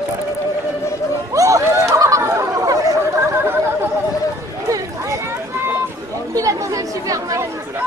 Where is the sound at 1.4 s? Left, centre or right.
Right.